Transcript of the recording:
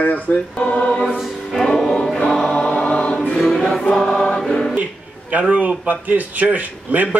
Ase. Garo Baptist Church member.